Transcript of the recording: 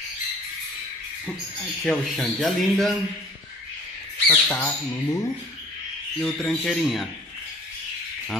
Aqui é o Xande e a Linda, Tatá, Mumu e o Tranqueirinha.